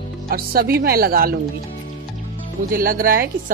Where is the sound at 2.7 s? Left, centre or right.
Right.